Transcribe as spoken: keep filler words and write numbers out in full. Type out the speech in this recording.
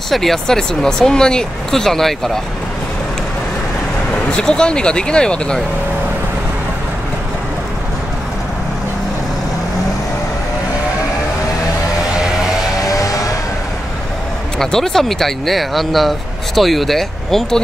したり痩せたりするのはそんなに苦じゃないから、自己管理ができないわけじゃない。あ、ドルさんみたいにね、あんな太い腕、本当に。